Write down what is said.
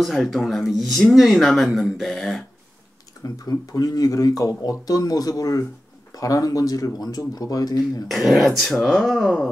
활동을 하면 20년이 남았는데. 그럼 본인이 그러니까 어떤 모습을 바라는 건지를 먼저 물어봐야 되겠네요. 그렇죠.